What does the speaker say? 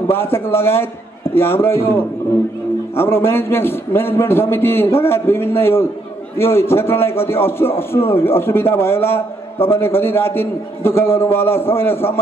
वाचक लगायत हाम्रो म्यानेजमेन्ट समिति लगायत विभिन्न यो क्षेत्रलाई कति असुविधा भयो होला, तपाईँले कति रात दिन दुःख गर्नुभयो होला, सबैलाई।